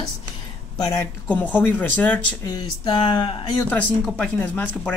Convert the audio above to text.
Para como Hobby Research, hay otras 5 páginas más que por ahí.